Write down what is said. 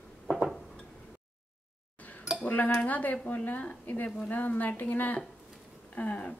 ഉരുളൻകിഴങ്ങ് ഇതേപോലെ നന്നായിട്ടിങ്ങനെ.